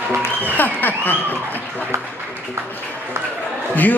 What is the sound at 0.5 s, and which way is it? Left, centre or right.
Speech, left.